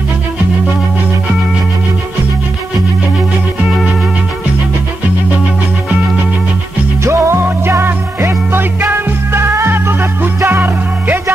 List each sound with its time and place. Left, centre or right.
7.1 s music: right